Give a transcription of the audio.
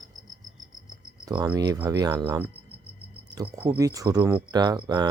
তো আমি এভাবেই আনলাম। তো খুবই ছোটো মুখটা।